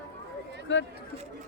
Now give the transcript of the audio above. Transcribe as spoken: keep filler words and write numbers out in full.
Good.